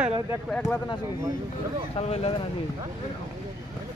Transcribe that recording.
এক লাতে নাচি গেছে, শালবাড়ি লাতে নাচি গেছে।